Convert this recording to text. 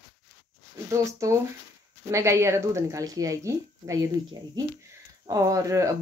दोस्तों, मैं गाय दूध निकाल के आएगी, गाय दूध के आएगी और।